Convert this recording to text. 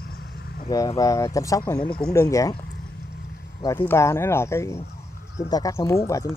Và chăm sóc này nó cũng đơn giản. Và thứ ba nữa là cái chúng ta cắt nó muống và chúng.